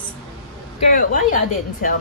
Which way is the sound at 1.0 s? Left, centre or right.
Left.